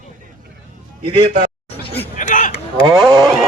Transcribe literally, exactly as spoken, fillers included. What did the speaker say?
ಇದೇ ತರ.